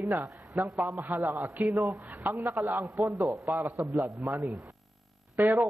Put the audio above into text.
Na ng pamahalaang Aquino ang nakalaang pondo para sa blood money. Pero